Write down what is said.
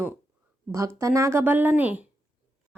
ಭಕ್ತನಾಗಬಲ್ಲನೆ?